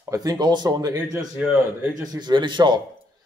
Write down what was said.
I think also on the edges here, the edges is really sharp.